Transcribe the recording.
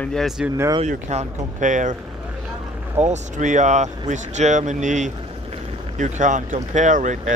And as you know, you can't compare Austria with Germany. You can't compare it.